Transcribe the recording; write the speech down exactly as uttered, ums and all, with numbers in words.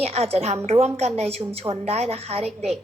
อาจจะทำร่วมกันในชุมชนได้นะคะเด็กๆ